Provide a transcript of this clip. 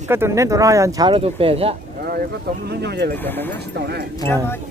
Koj tus neb tus no yog ntshav rau tus pem thiab.